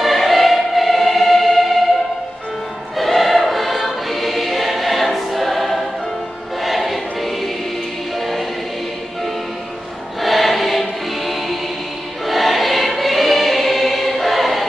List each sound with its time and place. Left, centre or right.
0.0 s music: centre
3.0 s choir: centre
10.2 s music: centre
12.3 s choir: centre